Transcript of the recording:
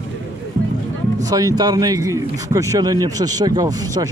Sanitarnej w kościele nie przestrzegał w czasie.